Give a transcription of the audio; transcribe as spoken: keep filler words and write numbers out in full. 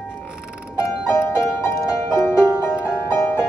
(no speech)